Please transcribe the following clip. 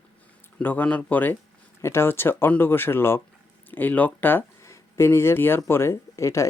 ঢোকানোর পরে এটা হচ্ছে অন্ডকোষের লক। এই লকটা পেনিজে দেওয়ার পরে এটা।